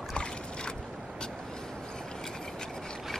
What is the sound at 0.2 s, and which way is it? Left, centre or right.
Boat, left.